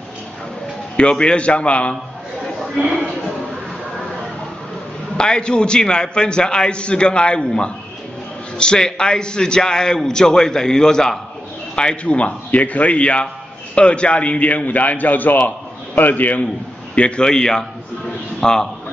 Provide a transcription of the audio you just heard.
有别的想法吗？I2 进来分成 I4跟 I5嘛，所以 I4加 I5就会等于多少？I2 嘛，也可以呀。2加0.5，答案叫做2.5，也可以呀，啊。